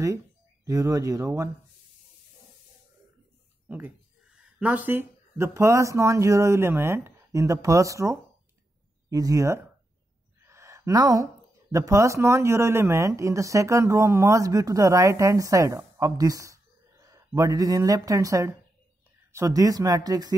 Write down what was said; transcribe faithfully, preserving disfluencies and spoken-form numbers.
Three zero zero one. Okay. Now see, the first non-zero element in the first row is here. Now the first non-zero element in the second row must be to the right hand side of this, but it is in left hand side. So this matrix.